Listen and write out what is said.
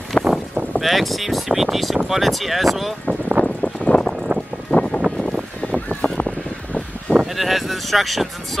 Bag seems to be decent quality as well. And it has the instructions inside.